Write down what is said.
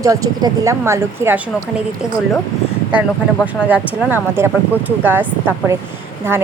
জলচকিটা দিলাম, মা লক্ষ্মীর আসন ওখানে দিতে হলো, কারণ ওখানে বসানো যাচ্ছিল না। আমাদের আবার কচু গাছ, তারপরে ধানের।